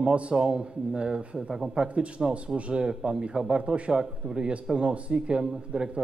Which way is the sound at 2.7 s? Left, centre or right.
Right.